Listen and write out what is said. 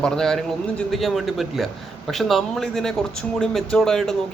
പറഞ്ഞ കാര്യങ്ങളൊന്നും ചിന്തിക്കാൻ വേണ്ടി പറ്റില്ല. പക്ഷെ നമ്മളിതിനെ കുറച്ചും കൂടി മെച്ചോർഡായിട്ട് നോക്കി.